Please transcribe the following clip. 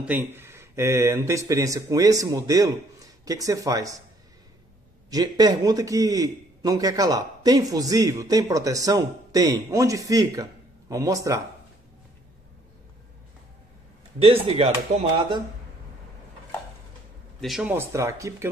Não tem experiência com esse modelo, o que que você faz? Pergunta que não quer calar. Tem fusível? Tem proteção? Tem. Onde fica? Vamos mostrar. Desligada a tomada. Deixa eu mostrar aqui, porque eu